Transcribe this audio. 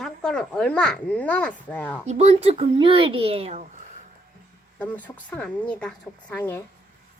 학교는 얼마 안 남았어요. 이번 주 금요일이에요. 너무 속상합니다. 속상해.